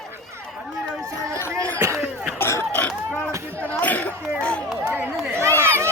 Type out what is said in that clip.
பன்னீர் அபிஷேக பிரியனுக்கு, முக்கால தீர்த்த நாதனுக்கு.